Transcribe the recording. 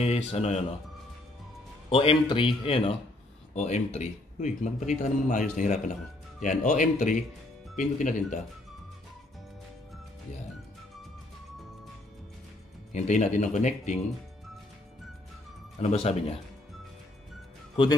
Is ano yun, no? OM3, ayan, no? OM3. Uy, magpakita ka naman maayos, nahirapan ako. Yan, OM3, pindutin natin ito. Yan. Hintayin natin ng connecting. Ano ba sabi niya? Couldn't